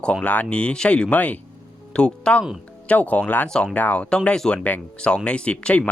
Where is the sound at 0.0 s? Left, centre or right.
Centre.